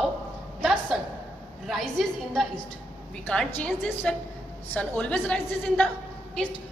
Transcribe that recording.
The sun rises in the east. We can't change this fact. Sun always rises in the east.